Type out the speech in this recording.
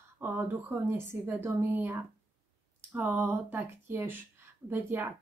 Duchovne si vedomí a taktiež vedia,